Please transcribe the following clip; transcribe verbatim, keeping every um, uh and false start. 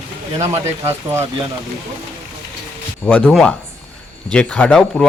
એના માટે ખાસ તો આ અભિયાન આવ્યું છે. વધુમાં જે ખાડાઓ પૂરવા.